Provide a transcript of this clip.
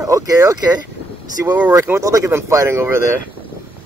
Okay, okay. See what we're working with. Oh, look at them fighting over there.